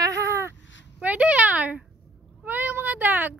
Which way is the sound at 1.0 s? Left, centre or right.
Right.